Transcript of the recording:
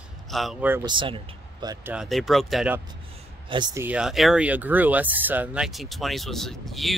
where it was centered. But they broke that up as the area grew, as the 1920s was